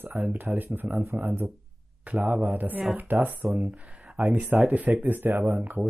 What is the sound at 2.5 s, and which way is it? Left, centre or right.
Speech, right.